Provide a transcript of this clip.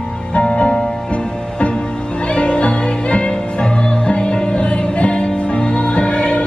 Hãy ngợi khen Chúa, hãy ngợi khen Chúa.